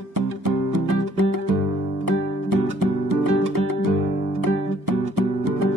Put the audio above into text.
(no speech)